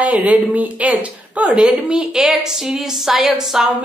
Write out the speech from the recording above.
है Redmi 8। तो Redmi 8 series शायद Xiaomi